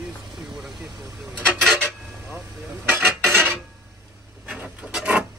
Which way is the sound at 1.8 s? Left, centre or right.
Right.